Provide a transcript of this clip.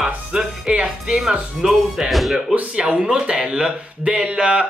Us è a tema Snow Hotel, ossia un hotel del